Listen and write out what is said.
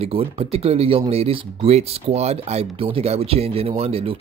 Good, particularly young ladies. Great squad. I don't think I would change anyone. They looked